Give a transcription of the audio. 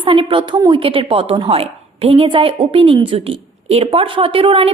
পাকিস্তানের প্রথম উইকেটের পতন হয়, ভেঙে যায় ওপেনিং জুটি। এরপর 17 রানে।